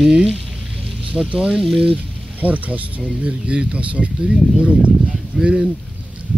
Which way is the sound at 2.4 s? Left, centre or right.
Right.